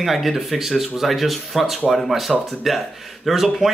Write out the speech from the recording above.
I did to fix this was I just front squatted myself to death. There was a point